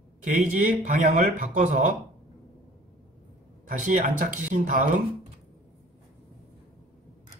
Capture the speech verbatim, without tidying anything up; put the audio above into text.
게이지 방향을 바꿔서 다시 안착시킨 다음.